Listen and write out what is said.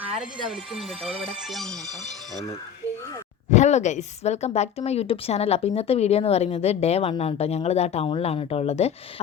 ആരതി ഇതാ വിളിക്കുന്നുണ്ട് കേട്ടോ, ഇവിടെ എത്തിയാന്ന് നോക്കാം. Hello guys, welcome back to my YouTube channel. അപ്പോൾ ഇന്നത്തെ വീഡിയോ എന്ന് പറയുന്നത് ഡേ 1 ആണ് കേട്ടോ. ഞങ്ങളിതാ ടൗണിലാണ് കേട്ടോ ഉള്ളത്.